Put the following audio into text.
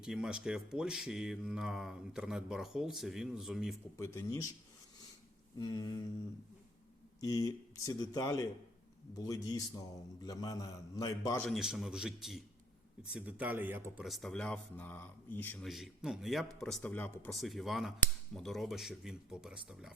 Який мешкає в Польщі, і на інтернет-барахолці він зумів купити ніж. І ці деталі були дійсно для мене найбажанішими в житті. І ці деталі я попереставляв на інші ножі. Ну, не я попереставляв, попросив Івана Модороба, щоб він попереставляв.